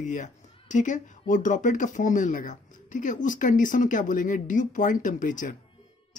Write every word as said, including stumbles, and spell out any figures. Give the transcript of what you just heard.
गया, ठीक है, वो ड्रॉपलेट का फॉर्म लेने लगा, ठीक है, उस कंडीशन को क्या बोलेंगे, dew point temperature.